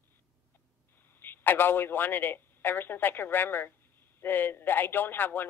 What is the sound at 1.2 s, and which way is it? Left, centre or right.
A man's voice, left.